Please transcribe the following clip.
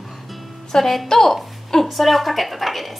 それと、それをかけただけです。